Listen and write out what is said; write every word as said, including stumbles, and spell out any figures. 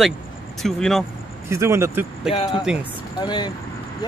Like two, you know, he's doing the two, like Yeah, two things. I mean,